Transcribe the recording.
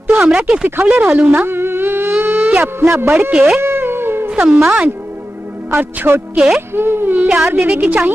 तू हमरा के सिखौले रहलू ना कि अपना बड़ के सम्मान और छोट के प्यार देवे के चाहिए।